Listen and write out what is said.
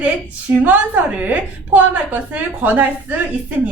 증언서를 포함할 것을 권할 수 있습니다.